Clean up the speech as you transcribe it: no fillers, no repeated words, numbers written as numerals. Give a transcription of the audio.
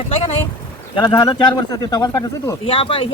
घेतलाय का नाही? त्याला झालं 4 वर्ष, ते तवाच काढतोय तू. या.